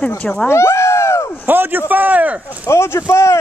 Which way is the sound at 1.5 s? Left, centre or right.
Right.